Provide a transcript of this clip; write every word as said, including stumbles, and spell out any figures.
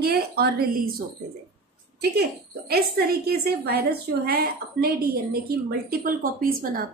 और रिलीज होते जाएंगे, ठीक है। तो इस तरीके से वायरस जो है अपने डीएनए की मल्टीपल कॉपीज बनाता।